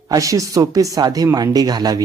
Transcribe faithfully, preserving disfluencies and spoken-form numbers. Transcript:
अशी सोपी साधी मांडी घालावी.